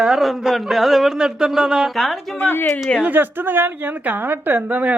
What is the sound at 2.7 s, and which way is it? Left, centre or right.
Speech, left.